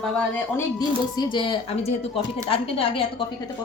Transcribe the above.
বাবা অনেক দিন বলছি যে আমি যেহেতু কফি খেতে, আমি কিন্তু আগে এত কফি খেতে।